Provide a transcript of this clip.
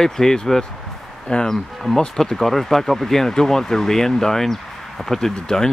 Very pleased with it. I must put the gutters back up again. I don't want it to rain down. I put the down.